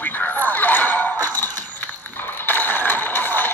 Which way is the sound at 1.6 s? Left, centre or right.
Left.